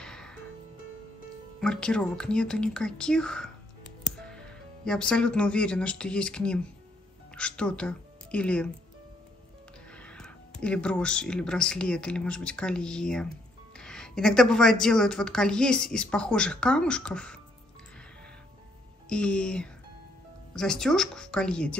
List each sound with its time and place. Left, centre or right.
0.0 s music: centre
1.6 s a woman's voice: centre
9.9 s speech: centre
19.0 s speech: centre